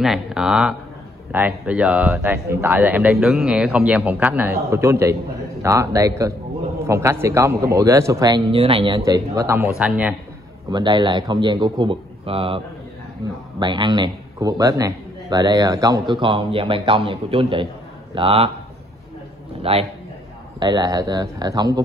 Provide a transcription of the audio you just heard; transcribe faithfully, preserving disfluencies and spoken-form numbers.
Này đó, đây bây giờ đây hiện tại là em đang đứng ngay cái không gian phòng khách này cô chú anh chị. Đó, đây phòng khách sẽ có một cái bộ ghế sofa như thế này nha anh chị, với tông màu xanh nha. Còn bên đây là không gian của khu vực uh, bàn ăn này, khu vực bếp này, và đây là có một cái không gian ban công nha cô chú anh chị. Đó, đây đây là hệ, hệ thống của.